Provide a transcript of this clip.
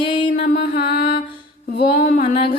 నమః. ఓం అనఘ.